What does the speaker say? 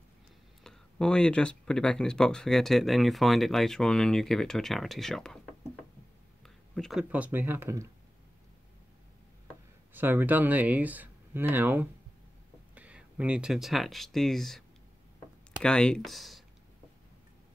Or you just put it back in its box, forget it, then you find it later on and you give it to a charity shop. Which could possibly happen. So we've done these. Now we need to attach these gates.